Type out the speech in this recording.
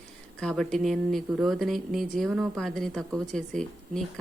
కాబట్టి నేను నీకు విరోధిని, నీ జీవనోపాధిని తక్కువ చేసి నీ